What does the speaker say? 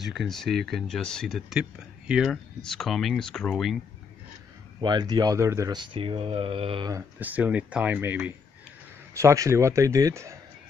As you can see, you can just see the tip here. It's coming, it's growing, while the other, they still need time maybe. So actually what I did,